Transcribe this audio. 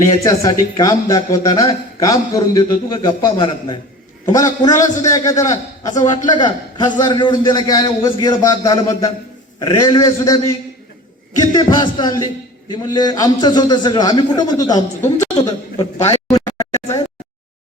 याच्यासाठी काम दाखवताना काम करून देतो, तू का गप्पा मारत नाही. तुम्हाला कुणाला सुद्धा एखाद्याला असं वाटलं का खासदार निवडून दिला की अरे उगाच गेलं, बाद झालं मतदान? रेल्वे सुद्धा मी किती फास्ट आणली. ती म्हणले आमचंच होतं सगळं. आम्ही कुठं म्हणतो होतं आमचं, तुमचंच होतं, पण पाय.